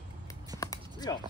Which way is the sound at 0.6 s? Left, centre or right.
Centre.